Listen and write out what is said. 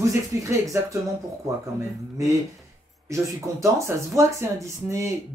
Je vous expliquerai exactement pourquoi quand même. Mais je suis content, ça se voit que c'est un Disney.